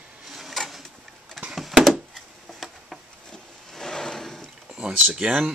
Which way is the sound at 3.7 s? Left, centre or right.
Centre.